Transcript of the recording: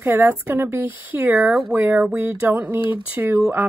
Okay, that's going to be here where we don't need to